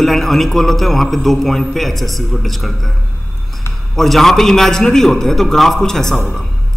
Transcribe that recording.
And unequal होते हैं वहाँ पे दो पॉइंट पे एक्स एक्सिस को टच करता है। और जहाँ पे इमेजिनरी होते हैं तो ग्राफ कुछ ऐसा होगा।